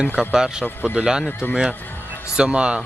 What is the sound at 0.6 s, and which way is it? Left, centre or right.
Speech, left.